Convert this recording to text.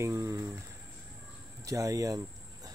Giant.